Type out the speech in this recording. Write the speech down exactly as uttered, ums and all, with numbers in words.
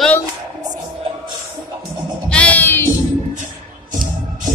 Go. Hey.